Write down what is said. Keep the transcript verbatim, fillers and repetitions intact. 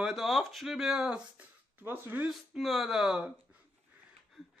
Heute aufgeschrieben erst. Was willst du denn, Alter?